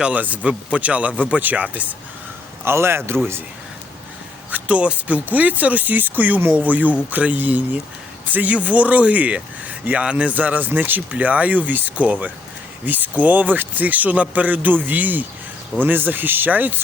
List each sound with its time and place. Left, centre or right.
0.0 s speech: right
2.6 s a man's voice: right
4.5 s speech: right
11.1 s speech: right